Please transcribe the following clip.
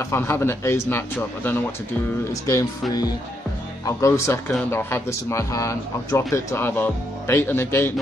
If I'm having an Aze matchup, I don't know what to do. It's game 3. I'll go second. I'll have this in my hand. I'll drop it to either bait a negate.